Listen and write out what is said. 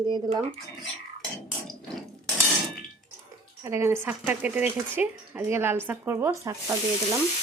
দিয়ে দিলাম। আর এখানে শাকটা কেটে রেখেছি, আজকে লাল শাক করবো, শাকটা দিয়ে দিলাম।